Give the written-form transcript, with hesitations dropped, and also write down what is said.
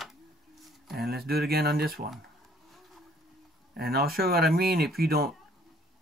And let's do it again on this one. And I'll show you what I mean if you don't.